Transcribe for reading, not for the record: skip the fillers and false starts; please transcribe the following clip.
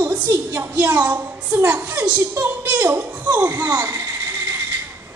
何其遥遥，生来汉是东流可汗。